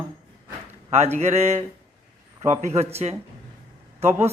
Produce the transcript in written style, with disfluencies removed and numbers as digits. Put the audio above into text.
আজকের টপিক হচ্ছে।